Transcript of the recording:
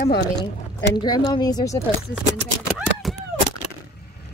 Grandmommy, and grandmommies are supposed to spend time.